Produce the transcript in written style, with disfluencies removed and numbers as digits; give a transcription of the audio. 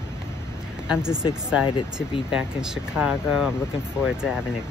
I'm just excited to be back in Chicago. I'm looking forward to having a